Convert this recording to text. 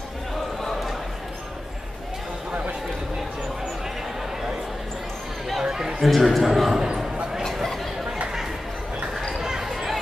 Injury timeout.